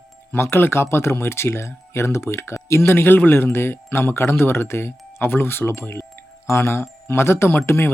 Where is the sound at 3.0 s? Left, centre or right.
Left.